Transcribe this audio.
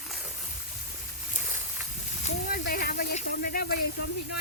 โอ้ยไปหาบรรยายสมเลยนะบรรยายสมที่น้อย